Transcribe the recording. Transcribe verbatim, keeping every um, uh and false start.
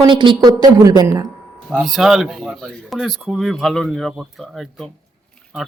Click করতে ভুলবেন না। বিশাল ভিড়। পুলিশ খুবই ভালো, নিরাপত্তা একদম। আর।